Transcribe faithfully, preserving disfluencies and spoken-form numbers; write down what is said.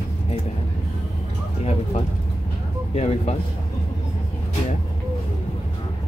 Hey, Dad. You having fun? You having fun? Yeah?